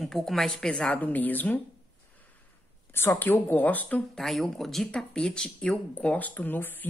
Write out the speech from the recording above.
Um pouco mais pesado mesmo. Só que eu gosto, tá? De tapete, eu gosto no fio.